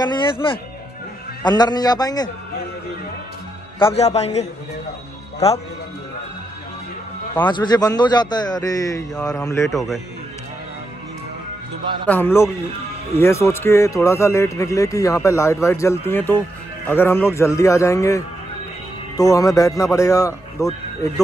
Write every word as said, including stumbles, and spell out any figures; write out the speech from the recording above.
नहीं है इसमें, अंदर नहीं जा पाएंगे। कब जा पाएंगे? कब? पाँच बजे बंद हो जाता है। अरे यार हम लेट हो गए। हम लोग ये सोच के थोड़ा सा लेट निकले कि यहाँ पे लाइट वाइट जलती है, तो अगर हम लोग जल्दी आ जाएंगे तो हमें बैठना पड़ेगा दो एक दो।